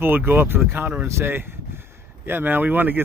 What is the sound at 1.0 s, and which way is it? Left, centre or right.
Speech, right.